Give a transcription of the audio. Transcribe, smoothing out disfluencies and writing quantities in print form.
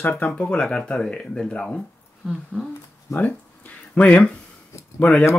Usar tampoco la carta del dragón. ¿Vale? Muy bien. Bueno, ya hemos